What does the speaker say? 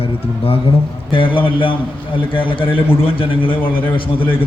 കാര്യത്തിലുണ്ടാകണം. കേരളമെല്ലാം, അല്ലെ കേരളക്കരയിലെ മുഴുവൻ ജനങ്ങൾ വളരെ വിഷമത്തിലേക്ക്.